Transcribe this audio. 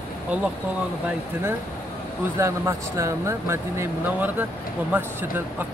Alloh taoloni baytini, o'zlarini masjidlarini Madina Munavvarada va Masjidil.